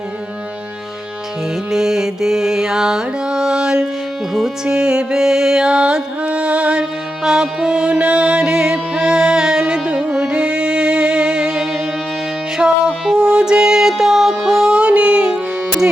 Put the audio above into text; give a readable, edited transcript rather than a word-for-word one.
ঠেলে দে আড়াল, ঘুচিবে আধার, আপনারে ফেল দূরে। সহজে তখনই।